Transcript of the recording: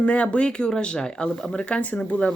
Неабиякий урожай, але б американці не були.